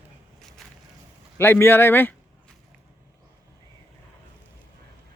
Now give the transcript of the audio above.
ไล่เมียได้ไหม